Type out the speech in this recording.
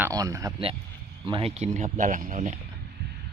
อ่อนนะครับ เนี่ย มาให้กินครับด้านหลังเราเนี่ย